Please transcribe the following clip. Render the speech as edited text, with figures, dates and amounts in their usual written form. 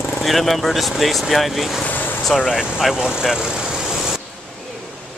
Do you remember this place behind me? It's alright, I won't tell.